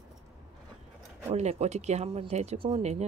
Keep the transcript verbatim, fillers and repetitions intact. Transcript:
원래 꼬집기 한번 해주고 내년.